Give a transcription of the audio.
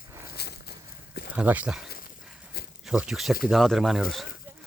Arkadaşlar, çok yüksek bir dağa tırmanıyoruz.